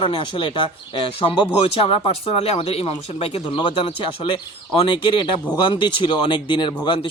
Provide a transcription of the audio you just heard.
কারণে আসলে এটা সম্ভব হয়েছে। আমরা পার্সোনালি আমাদের ইমাম হোসেন ভাইকে ধন্যবাদ জানাচ্ছি। আসলে অনেকেরই এটা ভোগান্তি ছিল, অনেক দিনের ভোগান্তি।